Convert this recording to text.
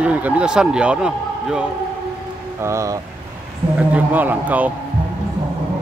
ຢູ່ນີ້ກໍມີແຕ່ຊັ້ນດຽວເນາະ ຢູ່ໄອຕິມມໍຫຼັງເກົ່າ.